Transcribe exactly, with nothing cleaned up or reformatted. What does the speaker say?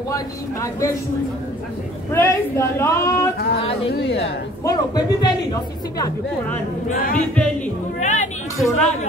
Wọ́n ní màá gbé ṣú. Praise the Lord. Hallelujah. Mo rò pé Bíbélì lọ fi síbẹ̀ àbí Kùránì? Bíbélì. Kùránì.